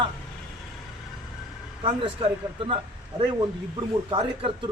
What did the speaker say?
ಕಾಂಗ್ರೆಸ್ ಕಾರ್ಯಕರ್ತನ, ಅರೆ ಒಂದು ಇಬ್ಬರು ಮೂರು ಕಾರ್ಯಕರ್ತರು.